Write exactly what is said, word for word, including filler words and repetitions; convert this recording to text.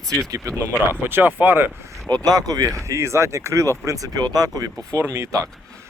Підсвітки під номера. Хоча фари однакові і задні крила, в принципі, однакові по формі і так.